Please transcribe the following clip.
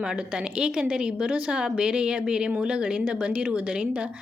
ಮಾಡುತ್ತಾನೆ. ಏಕೆಂದರೆ ಇಬ್ಬರೂ ಸಹ ಬೇರೆಯ ಬೇರೆ ಮೂಲಗಳಿಂದ ಬಂದಿರುವುದರಿಂದ.